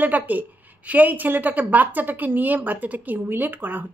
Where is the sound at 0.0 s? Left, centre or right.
Right.